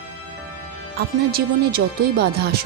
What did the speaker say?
আপনার জীবনে যতই বাধা আসুক।